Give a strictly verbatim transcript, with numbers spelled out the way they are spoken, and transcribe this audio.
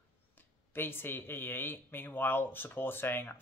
B C E E, meanwhile, supporting